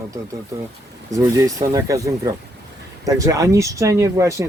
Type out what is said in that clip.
To złodziejstwo na każdym kroku. Także, a niszczenie właśnie.